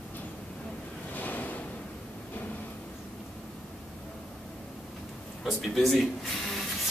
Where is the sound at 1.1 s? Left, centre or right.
Left.